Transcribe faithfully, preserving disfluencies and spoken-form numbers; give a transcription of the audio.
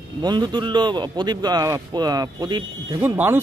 বন্ধুতুল্য প্রদীপ প্রদীপ দেখুন, মানুষ।